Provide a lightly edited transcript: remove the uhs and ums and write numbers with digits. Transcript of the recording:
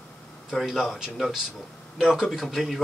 very large and noticeable. Now, I could be completely